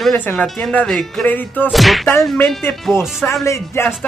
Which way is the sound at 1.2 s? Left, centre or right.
Left.